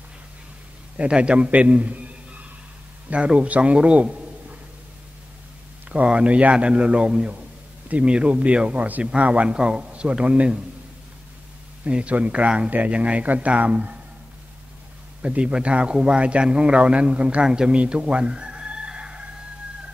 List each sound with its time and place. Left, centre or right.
0.9 s a man's voice: right
5.9 s a man's voice: right
11.8 s a man's voice: right
15.2 s a man's voice: right
17.5 s chicken: centre